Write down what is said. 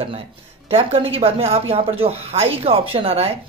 करना है। टैप करने के बाद में आप यहाँ पर जो हाई का ऑप्शन आ रहा है।